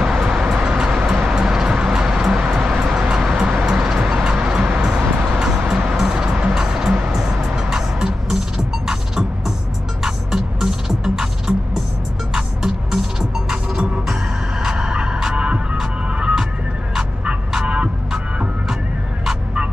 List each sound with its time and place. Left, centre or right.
0.0 s vehicle: centre
0.7 s music: centre
2.8 s vehicle: centre
3.3 s music: right